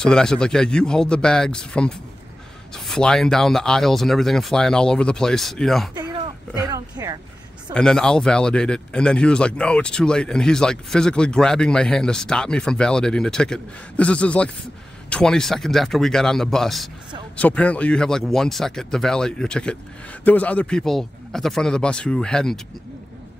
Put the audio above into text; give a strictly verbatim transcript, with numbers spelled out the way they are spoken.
So then I said, like, yeah, you hold the bags from flying down the aisles and everything and flying all over the place, you know. They don't, they don't care. So And then I'll validate it. And then he was like, no, it's too late. And he's like physically grabbing my hand to stop me from validating the ticket. This is, is like twenty seconds after we got on the bus. So, So apparently you have like one second to validate your ticket. There was other people at the front of the bus who hadn't.